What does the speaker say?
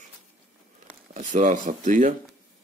السرعة الخطية.